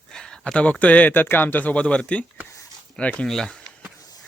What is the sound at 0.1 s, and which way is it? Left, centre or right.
Speech, centre.